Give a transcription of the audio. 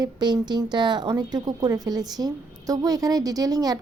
পেইন্টিংটা অনেকটুকু করে ফেলেছি, তবু এখানে ডিটেলিং অ্যাড।